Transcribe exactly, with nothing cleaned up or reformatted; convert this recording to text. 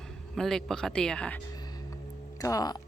มันเหล็กปกติอะค่ะ ก็